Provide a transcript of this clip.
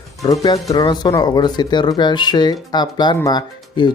રૂપિયા 369 રૂપિયા છે. આ પ્લાનમાં.